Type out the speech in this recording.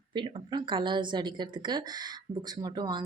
அப்புறம் கலர்ஸ் அடிக்கிறதுக்கு புக்ஸ் மட்டும் வாங்கி.